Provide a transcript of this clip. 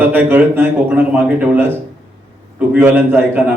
काही कळत नाही, कोकणात मागे ठेवलास, टोपीवाल्यांचा ऐका ना.